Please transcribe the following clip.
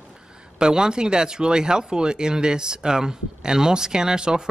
But one thing that's really helpful in this, and most scanners offer